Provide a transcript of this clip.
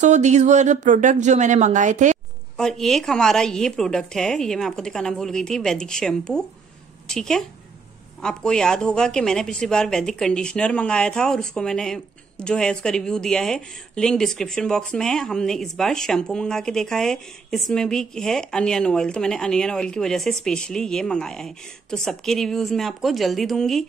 So these were the product जो मैंने मंगाए थे। और एक हमारा ये प्रोडक्ट है, ये मैं आपको दिखाना भूल गई थी, वैदिक शैम्पू। ठीक है, आपको याद होगा कि मैंने पिछली बार वैदिक कंडीशनर मंगाया था और उसको मैंने जो है उसका रिव्यू दिया है, link description box में है। हमने इस बार शैम्पू मंगा के देखा है, इसमें भी है अनियन ऑयल, तो मैंने अनियन ऑयल की वजह से स्पेशली ये मंगाया है। तो सबके रिव्यूज मैं आपको जल्दी दूंगी।